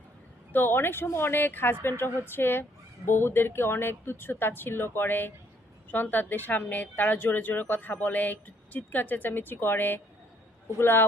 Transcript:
তো অনেক সময় অনেক হাজব্যান্ডরা হচ্ছে বউদেরকে অনেক তুচ্ছ তাচ্ছিল্য করে, সন্তানদের সামনে তারা জোরে জোরে কথা বলে, একটু চিৎকার চেঁচামেচি করে, ওগুলা।